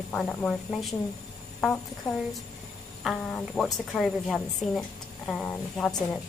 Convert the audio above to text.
Find out more information about The Cove and watch The Cove if you haven't seen it, and if you have seen it,